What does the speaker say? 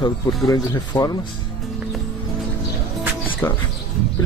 Por grandes reformas. Está.